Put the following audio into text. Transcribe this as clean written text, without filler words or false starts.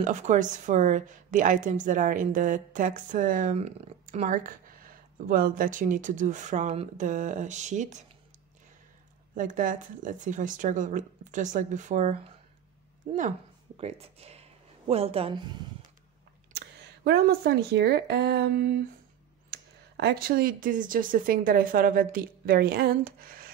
Of course, for the items that are in the text mark, well, that you need to do from the sheet, like that. Let's see if I struggle just like before. No, great. Well done. We're almost done here. Actually, this is just a thing that I thought of at the very end.